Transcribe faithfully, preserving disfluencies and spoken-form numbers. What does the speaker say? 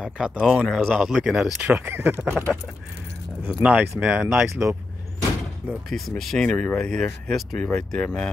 I caught the owner as I was looking at his truck. This is nice, man. Nice little, little piece of machinery right here. History right there, man.